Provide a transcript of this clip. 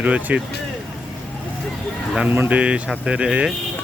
রয়েছি ধানমন্ডি 7-এর এ।